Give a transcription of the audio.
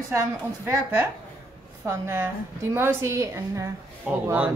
Samen ontwerpen van Dimosi en All One.